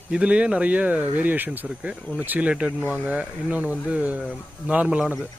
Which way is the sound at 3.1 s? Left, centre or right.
Right.